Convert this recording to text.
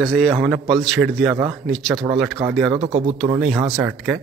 जैसे ये हमने पल छेड़ दिया था, नीचे थोड़ा लटका दिया था, तो कबूतरों ने यहाँ से हटके।